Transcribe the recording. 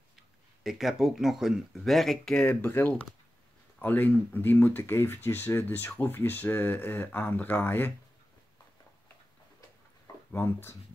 Ik heb ook nog een werkbril. Alleen die moet ik eventjes de schroefjes aandraaien. Want